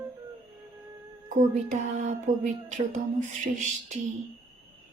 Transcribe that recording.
কবিতা পবিত্রতম সৃষ্টি।